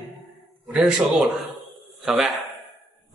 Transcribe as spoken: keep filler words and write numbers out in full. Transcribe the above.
我真是受够了，小薇。